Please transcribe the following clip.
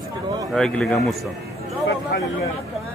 عجل جاموسة.